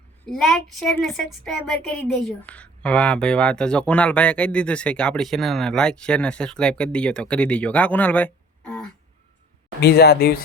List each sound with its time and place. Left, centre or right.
0.3 s speech: centre
9.8 s speech: left